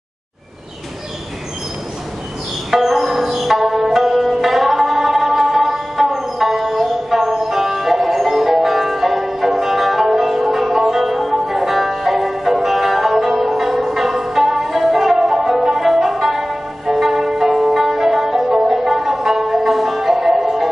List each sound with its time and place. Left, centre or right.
2.7 s music: centre
18.5 s music: centre
18.8 s music: centre